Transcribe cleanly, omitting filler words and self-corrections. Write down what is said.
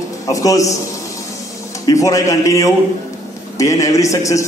Of course, before I continue, behind every success.